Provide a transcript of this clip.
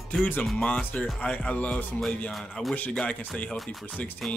Dude's a monster. I love some Le'Veon. I wish the guy can stay healthy for 16.